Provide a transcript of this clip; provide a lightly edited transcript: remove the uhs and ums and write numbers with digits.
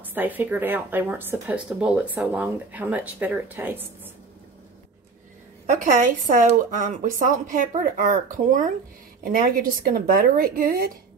They figured out they weren't supposed to boil it so long, how much better it tastes. Okay, so we salt and peppered our corn, and now you're just going to butter it good.